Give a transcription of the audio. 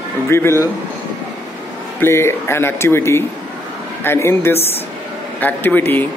We will play an activity, and in this activity